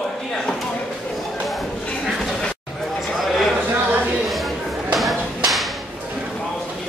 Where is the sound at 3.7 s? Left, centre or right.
Right.